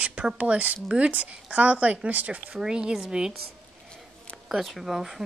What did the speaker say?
Purplish boots, kind of look like Mr. Freeze boots. Goes for both.